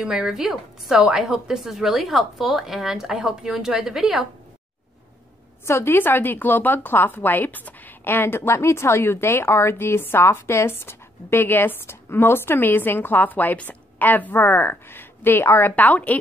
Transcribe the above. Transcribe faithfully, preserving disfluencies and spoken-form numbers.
My review. So I hope this is really helpful and I hope you enjoyed the video. So these are the Globug cloth wipes, and let me tell you, they are the softest, biggest, most amazing cloth wipes ever. They are about eight.